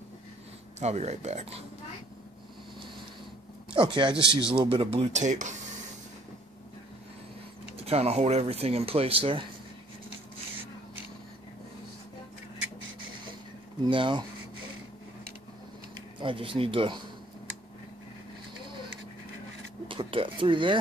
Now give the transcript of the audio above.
I'll be right back. Okay, I just used a little bit of blue tape to kind of hold everything in place there. Now, I just need to put that through there.